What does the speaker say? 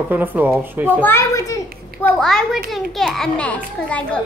Drop it on the floor, I'll sweep it. I wouldn't get a mess because I got.